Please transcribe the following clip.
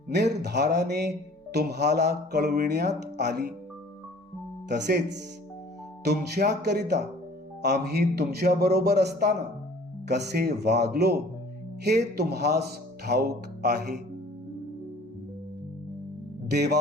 निर्धाराने तुम्हाला कळविण्यात आली. तसेच तुमच्याकरिता आम्ही तुमच्याबरोबर असताना कसे वागलो हे तुम्हास ठाऊक आहे. देवा.